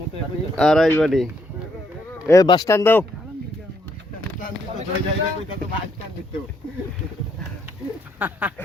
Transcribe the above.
আড়াই বাড়ি। এ bus stand দাও।